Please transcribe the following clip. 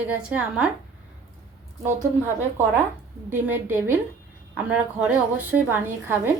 গেছে আমার নতুনভাবে করা ডিমের ডেভিল। আপনারা ঘরে অবশ্যই বানিয়ে খাবেন।